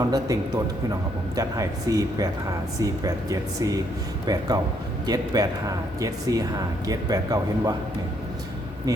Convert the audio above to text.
เด้อเต็งโตดพี่น้องครับผมจัดให้4 8 5 4 8 7 4 8 9 7 8 5 7 4 5 7 8 9เห็นบ่นี่